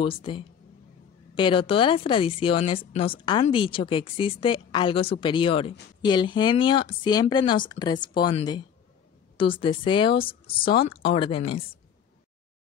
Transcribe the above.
Guste. Pero todas las tradiciones nos han dicho que existe algo superior, y el genio siempre nos responde: tus deseos son órdenes.